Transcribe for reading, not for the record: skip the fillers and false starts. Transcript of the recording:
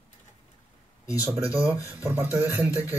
Y sobre todo por parte de gente que